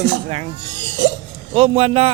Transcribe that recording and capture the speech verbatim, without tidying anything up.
หนัง โอ้มวนเนาะ.